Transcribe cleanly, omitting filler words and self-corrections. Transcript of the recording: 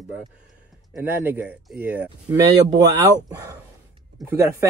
Bro. And that nigga, yeah. Man, your boy out. If you got a fat